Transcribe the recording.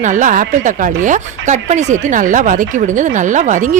நல்லா ஆப்பிள் தக்காளியை கட் பண்ணி சேர்த்து நல்லா வதக்கி விடுங்க. இது நல்லா வதங்கி.